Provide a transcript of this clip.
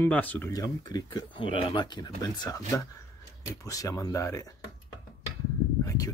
In basso togliamo il cric, ora la macchina è ben salda e possiamo andare a chiudere.